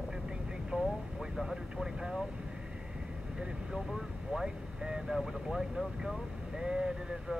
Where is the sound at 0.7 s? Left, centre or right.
Right.